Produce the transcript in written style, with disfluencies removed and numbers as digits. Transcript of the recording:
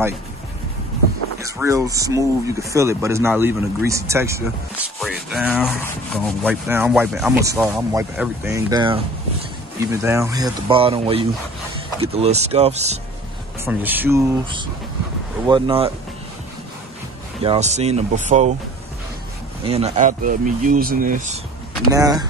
Like, it's real smooth, you can feel it, but it's not leaving a greasy texture. Spray it down, gonna wipe down. I'm wiping everything down. Even down here at the bottom where you get the little scuffs from your shoes or whatnot. Y'all seen them before and the after of me using this. Now